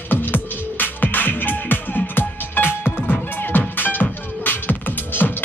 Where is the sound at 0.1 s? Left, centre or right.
Left.